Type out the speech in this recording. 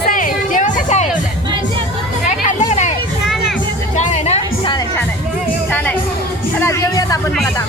जेवण कसं आहे? काय खाल्लं का नाही? छान आहे ना? छान आहे, छान आहे, छान आहे. चला, जेवूयात आपण मग आता.